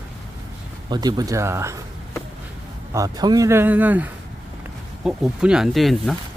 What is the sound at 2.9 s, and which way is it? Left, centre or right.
Speech, centre.